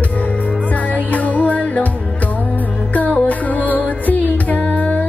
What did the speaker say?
Txawm yuav looj koom koj ua kuv txij nkawm.